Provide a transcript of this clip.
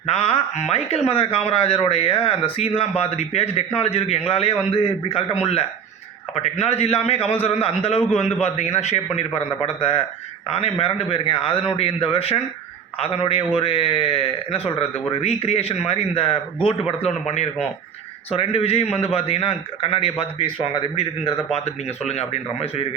நான் மைக்கேல் மதன காமராஜருடைய அந்த சீன்லாம் பார்த்துட்டு, இப்போயாச்சும் டெக்னாலஜி இருக்குது, எங்களாலேயே வந்து இப்படி கழட்ட முடியல. அப்போ டெக்னாலஜி இல்லாமல் கமல் சார் வந்து அந்தளவுக்கு வந்து பார்த்தீங்கன்னா ஷேப் பண்ணியிருப்பார் அந்த படத்தை. நானே மிரண்டு போயிருக்கேன். அதனுடைய இந்த வெர்ஷன், அதனுடைய ஒரு என்ன சொல்கிறது, ஒரு ரீக்ரியேஷன் மாதிரி இந்த கோட்டு படத்தில் ஒன்று பண்ணியிருக்கோம். ஸோ ரெண்டு விஜயும் வந்து பார்த்தீங்கன்னா கண்ணாடியை பார்த்து பேசுவாங்க, அது எப்படி இருக்குங்கிறத பார்த்துட்டு நீங்கள் சொல்லுங்கள் அப்படின்ற மாதிரி சொல்லியிருக்கு.